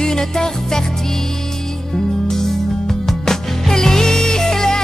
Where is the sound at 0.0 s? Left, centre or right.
Left.